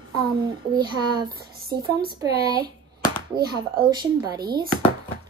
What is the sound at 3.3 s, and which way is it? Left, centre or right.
Speech, centre.